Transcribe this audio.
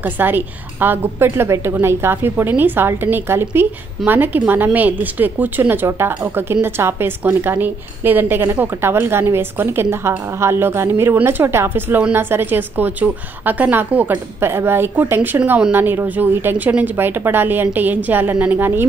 ఒకసారి ఆ గుప్పెట్లో పెట్టుకున్న ఈ కాఫీ పొడిని సాల్ట్ని కలిపి మనకి మనమే దిష్టి కూర్చున్న చోట ఒక కింద చాప వేసుకొని కానీ, లేదంటే కనుక ఒక టవల్ కానీ వేసుకొని కింద హాల్లో కానీ మీరు ఉన్న చోట ఆఫీస్లో ఉన్నా సరే చేసుకోవచ్చు. అక్క నాకు ఒక ఎక్కువ టెన్షన్గా ఉన్నాను ఈరోజు, ఈ టెన్షన్ నుంచి బయటపడాలి అంటే ఏం చేయాలని కానీ.